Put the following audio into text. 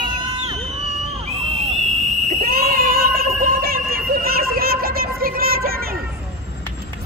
Gde je onda studenti su naši akademski građani?